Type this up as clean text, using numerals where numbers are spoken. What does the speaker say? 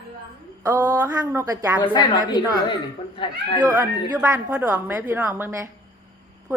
โอ้ ฮังนกกระจาบเหลืองแหมพี่น้อง อยู่บ้านพ่อดองแหมพี่น้องเบิ่งแหน่